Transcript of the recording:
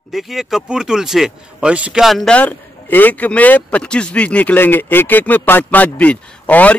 देखिए कपूर तुलसी, और इसके अंदर एक में 25 बीज निकलेंगे, एक एक में 5-5 बीज। और।